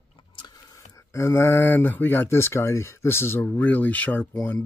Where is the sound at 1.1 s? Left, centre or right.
Left.